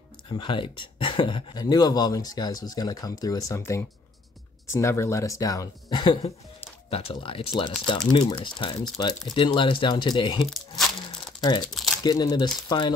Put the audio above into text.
I'm hyped. I knew Evolving Skies was gonna come through with something. It's never let us down. That's a lie. It's let us down numerous times, but it didn't let us down today. All right, getting into this final.